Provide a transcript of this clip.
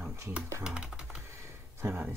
Jesus Christ. Sorry about this.